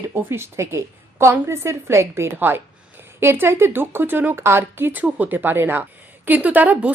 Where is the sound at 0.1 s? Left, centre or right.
Right.